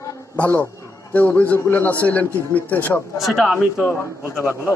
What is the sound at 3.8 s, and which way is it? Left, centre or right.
Speech, left.